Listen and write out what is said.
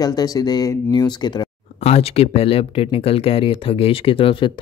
चलते सीधे न्यूज़ की तरफ। आज के पहले अपडेट निकल के आ रही है थगेश की तरफ से।